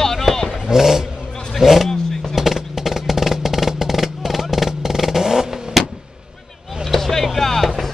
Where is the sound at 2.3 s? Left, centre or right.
Centre.